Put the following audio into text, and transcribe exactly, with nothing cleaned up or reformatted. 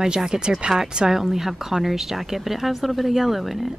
My jackets are packed, so I only have Connor's jacket, but it has a little bit of yellow in it.